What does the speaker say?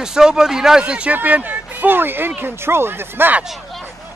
Sobo, the United States champion, fully in control of this match.